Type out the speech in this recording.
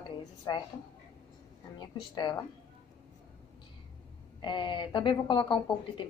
Calabresa, certo? Na minha costela. Também vou colocar um pouco de tempero.